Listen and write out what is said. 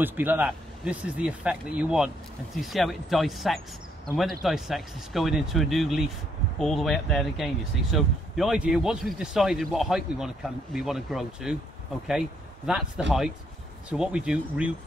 Be like that. This is the effect that you want, and do you see how it dissects? And when it dissects, it's going into a new leaf all the way up there again, you see. So the idea, once we've decided what height we want to grow to, okay, that's the height. So what we do,